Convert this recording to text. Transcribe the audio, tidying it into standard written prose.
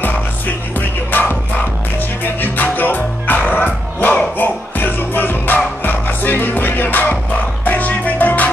I see you in your mama, bitch, even you can go. Whoa, whoa, hizzle, whizzle, I see you in your mama, bitch, even you can.